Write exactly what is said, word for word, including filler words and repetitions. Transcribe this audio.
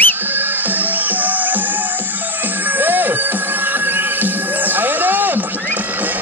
Hey! Ayo dong.